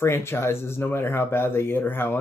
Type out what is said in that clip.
franchises, no matter how bad they get or how